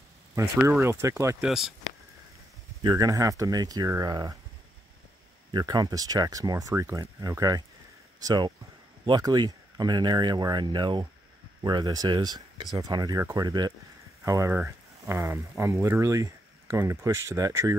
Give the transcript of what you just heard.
When it's real, real thick like this, you're gonna have to make your compass checks more frequent, okay? So luckily I'm in an area where I know where this is because I've hunted here quite a bit. However, I'm literally going to push to that tree.